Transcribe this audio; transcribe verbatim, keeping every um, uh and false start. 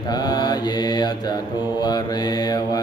ทาเยจะทัวเรว